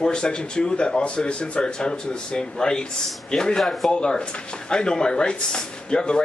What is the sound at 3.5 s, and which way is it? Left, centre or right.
Speech, centre.